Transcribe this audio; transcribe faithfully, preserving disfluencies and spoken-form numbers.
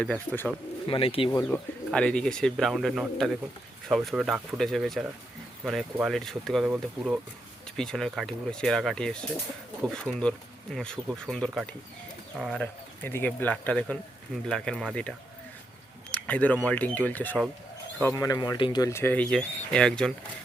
ব্যস্ত সব, মানে কি বলবো। আর এদিকে সেই ব্রাউনের নটটা দেখুন, সবে সবে ডাক ফুটেছে বেচারা। মানে কোয়ালিটি সত্যি কথা বলতে পুরো পিছনের কাঠি পুরো চেরা কাঠি এসছে, খুব সুন্দর, খুব সুন্দর কাঠি। আর এদিকে ব্ল্যাকটা দেখুন, ব্ল্যাকের মাদিটা, এদেরও মল্টিং চলছে সব, সব মানে মল্টিং চলছে। এই যে একজন।